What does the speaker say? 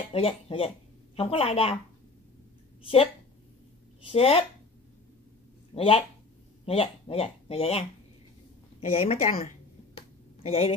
Ngồi dậy, ngồi dậy. Không có lie down. Sit. Sit. Ngồi dậy. Ngồi dậy, ngồi dậy, ngồi dậy ăn. Ngồi dậy mới cho ăn nè. Ngồi dậy đi.